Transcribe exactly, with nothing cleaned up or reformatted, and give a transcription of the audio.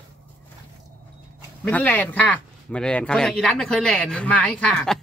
ไม่ได้แลนค่ะ ไม่ได้แลนค่ะ คนอย่างอีรันไม่เคยแลนไม้ค่ะ